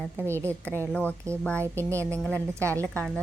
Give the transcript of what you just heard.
ഇന്നത്തെ വീഡിയോ ഇത്രയേ ഉള്ളൂ. Okay, bye. പിന്നെ നിങ്ങൾ എന്റെ ചാനൽ കാണുന്ന.